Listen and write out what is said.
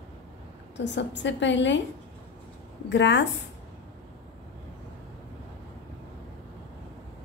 तो सबसे पहले ग्रास।